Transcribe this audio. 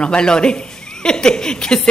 Valores que se